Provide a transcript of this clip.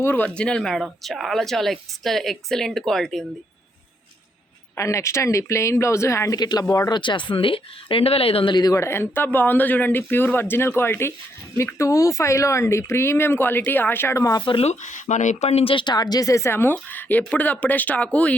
Pure original madam, చాలా చాలా excellent quality ఉంది. అండ్ నెక్స్ట్ అండి, ప్లెయిన్ బ్లౌజ్, హ్యాండ్కి ఇట్లా బార్డర్ వచ్చేస్తుంది. 2500. ఇది కూడా ఎంత బాగుందో చూడండి. Pure original quality మీకు 2,500లో అండి. Premium quality. ఆషాఢం ఆఫర్లు మనం ఇప్పటి నుంచే స్టార్ట్ చేసేసాము. ఎప్పటిదప్పుడే స్టాకు.